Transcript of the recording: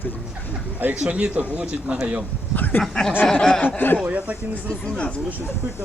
А якщо ні, то получить нагайом. О, я так і не зрозумів, бо ви щось пикали.